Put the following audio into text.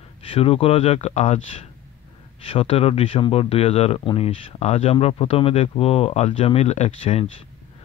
শুরু করা যাক আজ 17 ডিসেম্বর 2019। আজ আমরা প্রথমে দেখব আলজামিল এক্সচেঞ্জ।